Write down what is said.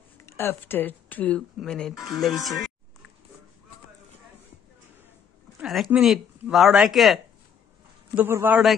After 2 minutes later. আর 1 minute, 12টা 1-এ, দুপুর 12টা।